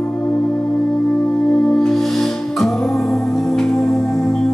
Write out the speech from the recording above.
Go.